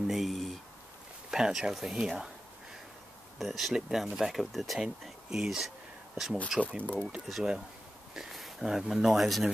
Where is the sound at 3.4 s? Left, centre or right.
Centre.